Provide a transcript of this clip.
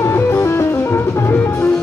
(no speech)